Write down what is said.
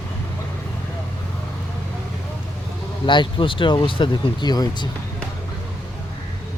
Light পোস্টের অবস্থা দেখুন কি হয়েছে।